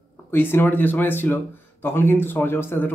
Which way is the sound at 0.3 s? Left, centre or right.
Left.